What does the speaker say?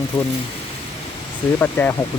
ทุน ซื้อประแจ6